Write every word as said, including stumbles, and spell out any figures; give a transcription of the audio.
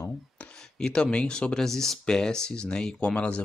E também sobre as espécies, né, e como elas